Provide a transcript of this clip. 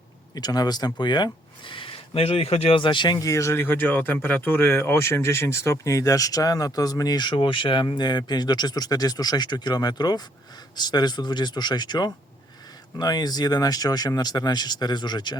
I czy ona występuje. No jeżeli chodzi o zasięgi, jeżeli chodzi o temperatury 8-10 stopni i deszcze, no to zmniejszyło się 5 do 346 km z 426. No i z 11,8 na 14,4 zużycie.